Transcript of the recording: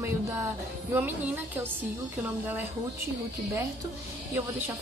Meio de uma menina que eu sigo, que o nome dela é Ruth Berto, e eu vou deixar